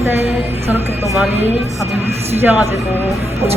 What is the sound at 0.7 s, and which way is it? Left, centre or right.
Speech, centre.